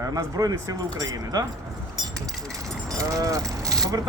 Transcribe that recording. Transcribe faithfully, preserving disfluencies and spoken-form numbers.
На Збройні Сили України. Да? Е,